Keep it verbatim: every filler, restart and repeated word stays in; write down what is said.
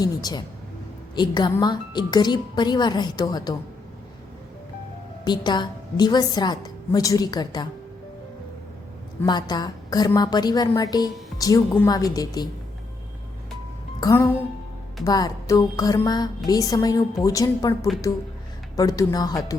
છે. એક ગામમાં એક ગરીબ પરિવાર રહેતો હતો. પિતા દિવસ રાત મજૂરી કરતા, માતા ઘરમાં પરિવાર માટે જીવ ગુમાવી દેતી. ઘણું વાર તો ઘરમાં બે સમયનું ભોજન પણ પૂરતું પડતું ન હતું.